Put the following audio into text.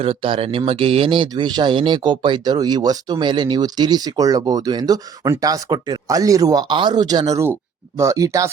ಇರುತ್ತಾರೆ. ನಿಮಗೆ ಏನೇ ದ್ವೇಷ, ಏನೇ ಕೋಪ ಇದ್ದರೂ ಈ ವಸ್ತು ಮೇಲೆ ನೀವು ತೀರಿಸಿಕೊಳ್ಳಬಹುದು ಎಂದು ಒಂದು ಟಾಸ್ಕ್ ಕೊಟ್ಟಿರು. ಅಲ್ಲಿರುವ ಆರು ಜನರು ಈ ಟಾಸ್ಕ್.